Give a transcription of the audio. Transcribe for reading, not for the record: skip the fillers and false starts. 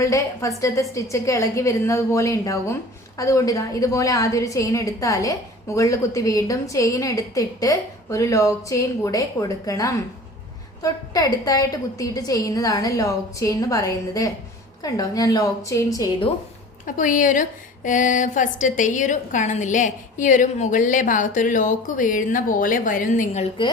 നമ്മളുടെ ഫസ്റ്റത്തെ സ്റ്റിച്ചൊക്കെ ഇളകി വരുന്നത് പോലെ ഉണ്ടാകും. അതുകൊണ്ട് ഇതാ ഇതുപോലെ ആദ്യം ഒരു ചെയിൻ എടുത്താൽ മുകളിൽ കുത്തി വീണ്ടും ചെയിൻ എടുത്തിട്ട് ഒരു ലോക്ക് ചെയിൻ കൂടെ കൊടുക്കണം. തൊട്ടടുത്തായിട്ട് കുത്തിയിട്ട് ചെയ്യുന്നതാണ് ലോക്ക് ചെയിൻ എന്ന് പറയുന്നത്. കണ്ടോ, ഞാൻ ലോക്ക് ചെയിൻ ചെയ്തു. അപ്പോൾ ഈ ഒരു ഫസ്റ്റത്തെ ഈ ഒരു കാണുന്നില്ലേ, ഈ ഒരു മുകളിലെ ഭാഗത്തൊരു ലോക്ക് വീഴുന്ന പോലെ വരും നിങ്ങൾക്ക്.